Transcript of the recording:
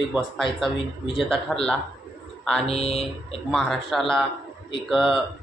Big boss 5चा विजेता ठरला आणि एक महाराष्ट्राला एक.